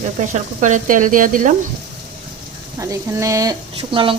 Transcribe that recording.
Pressure কুকারে তেল দিয়ে দিলাম। আর এখানে শুকনো লঙ্কা।